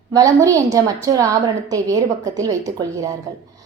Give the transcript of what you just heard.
வலம்புரி என்ற மற்றொரு ஆபரணத்தை வேறு பக்கத்தில் வைத்துக் கொள்கிறார்கள்.